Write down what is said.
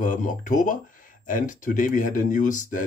October, and today we had the news that